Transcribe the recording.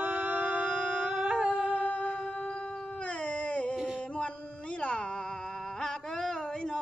Ôi, ꞌmuôn ꞌnị lả ꞌhặc ơi ꞌnọ.